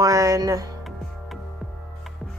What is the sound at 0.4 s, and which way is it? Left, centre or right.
Speech, right.